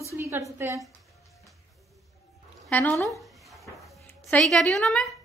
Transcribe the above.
नहीं करते हैं, है ना अनु? सही कह रही हूँ ना मैं?